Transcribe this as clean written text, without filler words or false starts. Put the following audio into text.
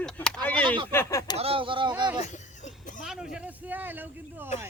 আগে। করাও করাও। মানুষের শুয়ে এলেও কিন্তু হয়।